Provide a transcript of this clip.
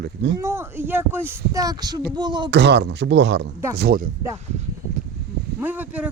Ні? Ну, якось так, щоб було. Гарно, щоб було гарно. Да. Згоден. Да. Ми, во-первых,